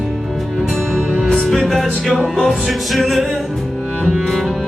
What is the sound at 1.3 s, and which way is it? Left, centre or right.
Music, centre.